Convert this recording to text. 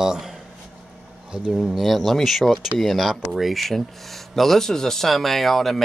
Other than that, let me show it to you in operation. Now this is a semi-automatic.